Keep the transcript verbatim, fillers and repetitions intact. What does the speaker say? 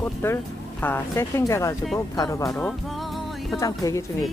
꽃들 다 세팅돼 가지고 바로바로 포장 대기 중에.